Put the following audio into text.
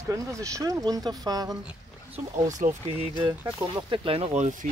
Können wir sie schön runterfahren zum Auslaufgehege. Da kommt noch der kleine Rolfi.